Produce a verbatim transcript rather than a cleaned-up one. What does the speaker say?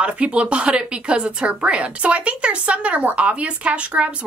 Of people have bought it because it's her brand. So I think there's some that are more obvious cash grabs.